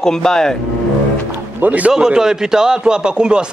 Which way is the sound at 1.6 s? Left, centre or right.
Right.